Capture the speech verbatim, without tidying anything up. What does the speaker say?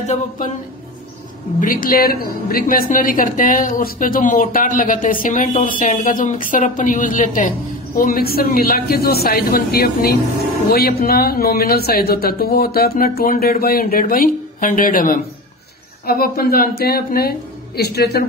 जब अपन brick layer brick masonry करते हैं, उस पर जो मोर्टार लगाते हैं, सीमेंट और सैंड का जो मिक्सर अपन यूज लेते हैं, वो मिक्सर मिला के जो साइज बनती है अपनी, वही अपना नॉमिनल साइज होता है। तो वो होता है अपना two hundred by hundred by hundred M M. अब अपन जानते हैं अपने स्ट्रेचर।